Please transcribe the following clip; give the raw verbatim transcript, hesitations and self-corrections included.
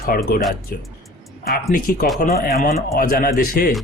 স্বর্গরাজ্য। আপনি কি কখনো এমন অজানা দেশে?